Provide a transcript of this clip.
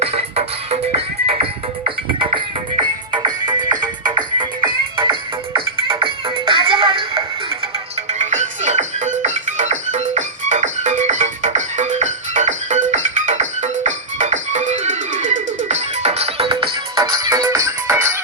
Azhar.